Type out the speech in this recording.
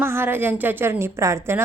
महाराजांच्या चरणी प्रार्थना.